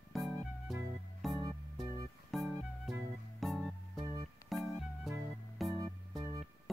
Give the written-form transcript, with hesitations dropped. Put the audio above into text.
(no speech)